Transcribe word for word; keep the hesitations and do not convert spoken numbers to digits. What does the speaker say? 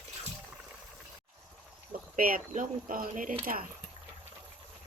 บักแปบลงต่อเลยเด้อจ้า